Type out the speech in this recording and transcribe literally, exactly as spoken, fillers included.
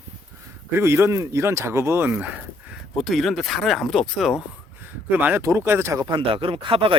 그리고 이런 이런 작업은 보통 이런 데 사람이 아무도 없어요. 그리고 만약 도로가에서 작업한다 그러면 카바가.